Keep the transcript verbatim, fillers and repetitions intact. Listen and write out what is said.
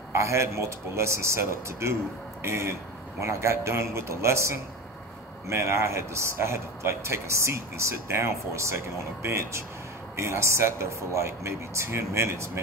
I had multiple lessons set up to do, and when I got done with the lesson, man, I had to I had to like take a seat and sit down for a second on a bench. And I sat there for like maybe ten minutes, man.